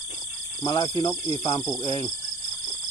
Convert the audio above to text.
มะระขี้นกอีฟาร์มปลูกเอง